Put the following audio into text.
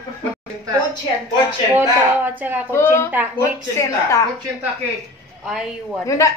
Kutsinta. Puto at saka kutsinta. Mix. Kutsinta. Kutsinta cake. Ay, what? Yun na.